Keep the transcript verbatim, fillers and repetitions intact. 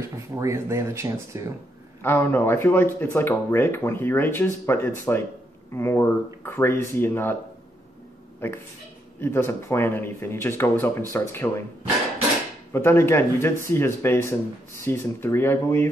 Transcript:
Before he has, they have a chance to. I don't know. I feel like it's like a Rick when he rages, but it's like more crazy and not like he doesn't plan anything. He just goes up and starts killing. But then again, you did see his base in season three, I believe.